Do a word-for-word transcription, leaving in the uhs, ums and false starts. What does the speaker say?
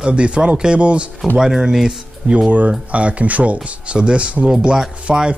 Of the throttle cables right underneath your uh, controls. So this little black five